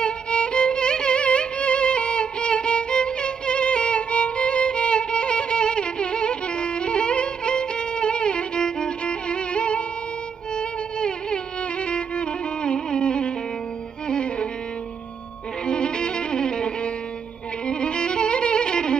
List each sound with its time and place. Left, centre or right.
0.0 s music: left
10.5 s music: left
15.6 s music: left